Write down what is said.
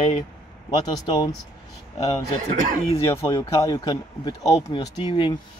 Waterstones. That's a bit easier for your car. You can a bit open your steering.